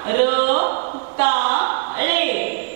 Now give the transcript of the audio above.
र ता ळे.